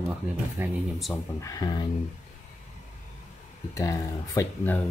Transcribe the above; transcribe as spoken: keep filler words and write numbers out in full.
ទាំងអស់គ្នាបាទថ្ងៃនេះខ្ញុំសូមបង្ហាញពីការ fix នៅ។